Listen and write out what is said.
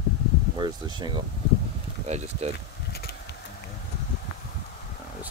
Where's the shingle that I just did? I'll just